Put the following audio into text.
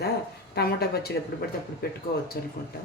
టమాటా పచ్చడి ఎప్పుడు పడితే అప్పుడు పెట్టుకోవచ్చు అనుకుంటాం.